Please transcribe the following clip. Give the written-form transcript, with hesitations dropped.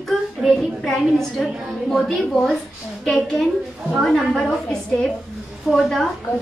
Rally, Prime Minister Modi was taken a number of steps for the